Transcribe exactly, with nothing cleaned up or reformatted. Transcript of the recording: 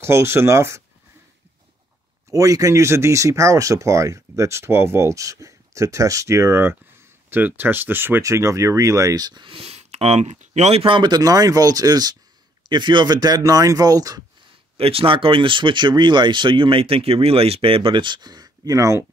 Close enough. Or you can use a D C power supply that's twelve volts to test your, uh, to test the switching of your relays. Um, the only problem with the nine volts is if you have a dead nine volt, it's not going to switch your relay, so you may think your relay's bad, but it's, you know,